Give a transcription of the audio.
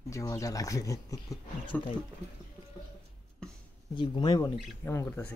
যে মজা লাগবে। আচ্ছা তাই কি ঘুমাইবো নাকি এমন করতেছে?